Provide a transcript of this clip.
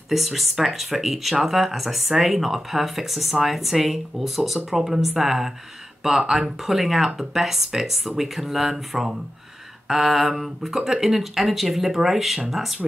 This respect for each other. As I say, not a perfect society, all sorts of problems there. But I'm pulling out the best bits that we can learn from. We've got the energy of liberation. That's